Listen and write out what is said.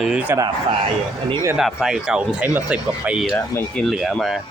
ซื้อกระดาษทรายอันนี้กระดาษทรายเก่าผมใช้มา10 กว่าปีแล้วมันกินเหลือมา